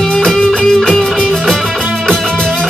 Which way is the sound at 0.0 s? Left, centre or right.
Centre.